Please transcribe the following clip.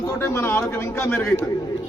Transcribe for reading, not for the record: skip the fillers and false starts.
మన ఆరోగ్యం ఇంకా మెరుగవుతుంది.